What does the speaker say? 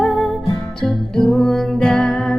ทุกดวงดาว